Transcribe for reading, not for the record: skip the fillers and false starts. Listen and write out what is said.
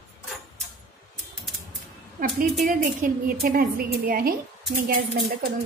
आपली तीळ देखील इथे भाजली गेली आहे. मी गॅस बंद करून.